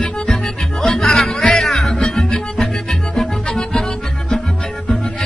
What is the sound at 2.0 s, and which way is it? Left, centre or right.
Music, centre.